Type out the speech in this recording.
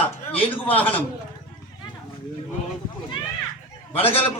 ఏనుగు వాహనం. వడగల.